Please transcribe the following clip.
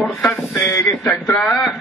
Importante en esta entrada.